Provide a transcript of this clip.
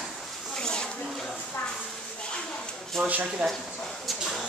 You want to check it out?